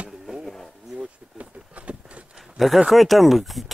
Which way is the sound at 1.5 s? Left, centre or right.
Right.